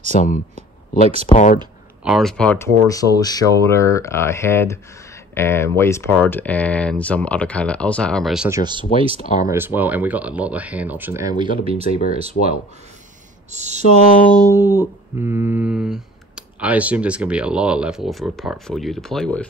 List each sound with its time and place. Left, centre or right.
0.1 s speech: left
2.0 s speech: centre
9.2 s speech: left
9.5 s speech: centre; by 13.8 s right
14.0 s speech: left
14.3 s speech: centre